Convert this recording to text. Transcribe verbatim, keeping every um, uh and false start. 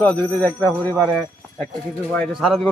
সহযোগিতা যে একটা পরিবারে একটা কিছু হয়, এটা সারা জীবন।